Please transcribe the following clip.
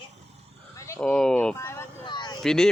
โอ้ ปีนี้